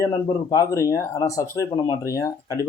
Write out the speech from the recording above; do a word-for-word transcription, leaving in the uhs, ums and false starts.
நண்பர்கள் பார்க்குறீங்க, ஆனால் சப்ஸ்கிரைப் பண்ண மாட்டீங்க. கண்டிப்பாக.